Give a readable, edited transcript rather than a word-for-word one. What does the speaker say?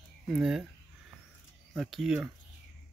Né? Aqui, ó.